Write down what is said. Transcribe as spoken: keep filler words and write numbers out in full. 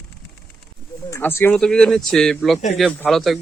আজকের মতো বিদায় নিচ্ছি ব্লগ থেকে। ভালো থাকবেন।